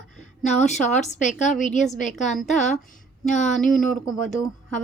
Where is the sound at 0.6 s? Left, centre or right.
Left.